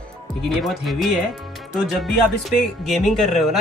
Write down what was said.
लेकिन ये बहुत हेवी है। तो जब भी आप इस पर गेमिंग कर रहे हो ना,